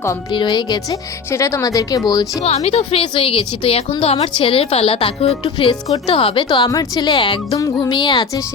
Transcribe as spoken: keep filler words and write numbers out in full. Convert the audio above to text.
Complete হয়ে গেছে, সেটা তোমাদেরকে বলছি। তো আমি তো ফ্রেশ হয়ে গেছি, তো এখন তো আমার ছেলের পালা, তাকেও একটু ফ্রেশ করতে হবে। তো আমার ছেলে একদম ঘুমিয়ে আছে।